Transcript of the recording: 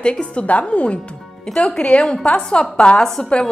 Ter que estudar muito. Então eu criei um passo a passo para